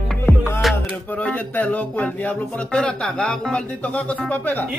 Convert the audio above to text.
Mi madre, pero oye, este loco el diablo, pero tú eras gago, un maldito gago se va a pegar.